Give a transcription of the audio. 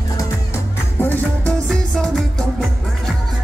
Păi jată si.